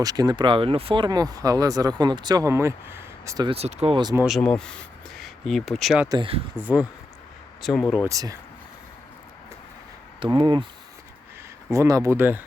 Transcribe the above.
Трошки неправильну форму, але за рахунок цього ми 100% зможемо її почати в цьому році. Тому вона буде.